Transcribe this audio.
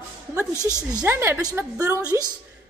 وما تمشيش للجامع باش ما تدرونجيش.